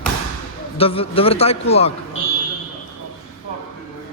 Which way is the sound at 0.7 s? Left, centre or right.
Centre.